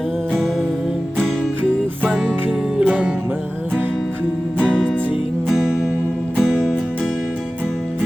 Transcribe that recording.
คือฝันคือละเมอคือไม่จริง